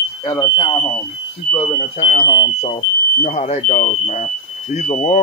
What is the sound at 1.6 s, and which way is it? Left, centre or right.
Speech, left.